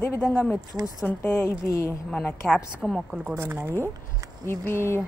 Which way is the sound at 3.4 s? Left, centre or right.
Right.